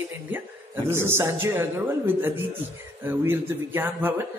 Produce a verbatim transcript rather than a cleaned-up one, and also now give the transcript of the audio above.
In India. Uh, this is Sanjay Agarwal with Aditi. Uh, we are at the Vigyan Bhavan.